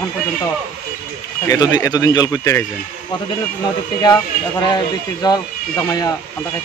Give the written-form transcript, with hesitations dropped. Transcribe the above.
এখন পর্যন্ত। এতদিন জল করতে খাইছেন? কতদিন নদীর থেকে, তারপরে বৃষ্টির জল জমাইয়া আমরা খাইতে।